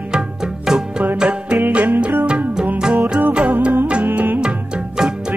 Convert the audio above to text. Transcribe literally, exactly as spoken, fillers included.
சொப்பனத்தில் என்றும் உன் உருவம். சுற்றி.